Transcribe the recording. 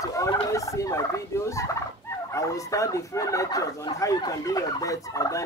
To always see my videos. I will start the free lectures on how you can do your beds organically.